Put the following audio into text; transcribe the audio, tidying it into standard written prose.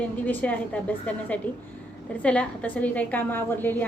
विषय आहेत अभ्यास करण्यासाठी. तर चला, आता सगळी काही कामं आवरलेली.